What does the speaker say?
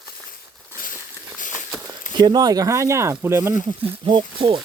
เขียดน้อยก็หายากพู้นแหละ มันฮกโพด